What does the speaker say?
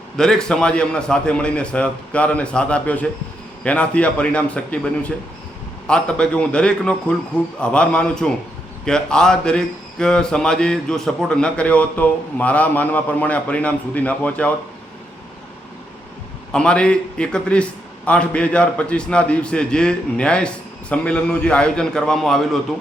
દરેક સમાજે એમના સાથે મળીને સહકાર અને સાથ આપ્યો છે, એનાથી આ પરિણામ શક્ય બન્યું છે. આ તબક્કે હું દરેકનો ખૂબ ખૂબ આભાર માનું છું કે આ દરેક સમાજે જો સપોર્ટ ન કર્યો હોત તો મારા માનવા પ્રમાણે આ પરિણામ સુધી ન પહોંચ્યા હોત. અમારે 31/8/2025ના દિવસે જે ન્યાય સંમેલનનું જે આયોજન કરવામાં આવેલું હતું.